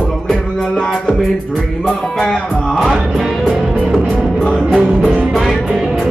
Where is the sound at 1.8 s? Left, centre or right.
Centre.